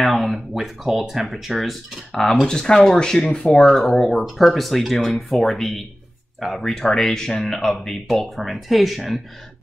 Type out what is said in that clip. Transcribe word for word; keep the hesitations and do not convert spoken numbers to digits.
With cold temperatures, um, which is kind of what we're shooting for, or what we're purposely doing for the uh, retardation of the bulk fermentation.